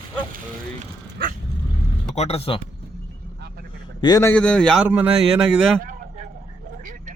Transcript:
Quarters ಏನಾಗಿದೆ? ಯಾರ ಮನೆ ಏನಾಗಿದೆ?